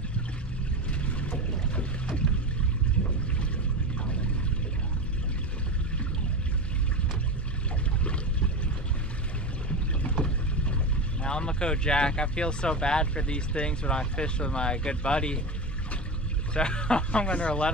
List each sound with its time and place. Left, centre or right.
8.0 s a sound: left
11.2 s speech: left
16.5 s speech: left